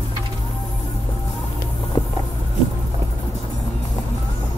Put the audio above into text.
(no speech)